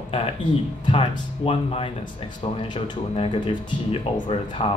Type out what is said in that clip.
E times 1 minus exponential to negative t over tau.